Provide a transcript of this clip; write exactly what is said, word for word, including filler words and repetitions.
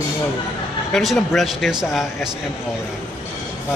Mall. Meron silang branch din sa S M Aura.